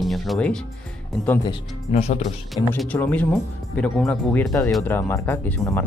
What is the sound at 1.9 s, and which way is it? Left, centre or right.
Speech, left.